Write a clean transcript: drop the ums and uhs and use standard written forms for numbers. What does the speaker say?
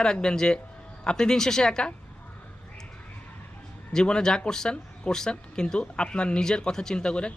রাখবেন যে আপনি দিন শেষে একা, জীবনে যা করছেন করছেন, কিন্তু আপনার নিজের কথা চিন্তা করে।